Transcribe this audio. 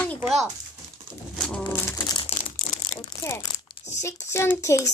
이고요. 이렇게 섹션 케이스.